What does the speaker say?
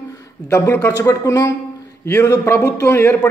డబ్బులు ఖర్చు పెట్టుకున్నాం. ఈరోజు ప్రభుత్వం ఏర్పడి.